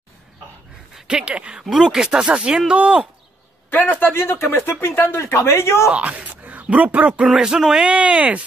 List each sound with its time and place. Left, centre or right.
0.9 s speech: centre
3.7 s speech: left
5.9 s speech: right
7.2 s speech: centre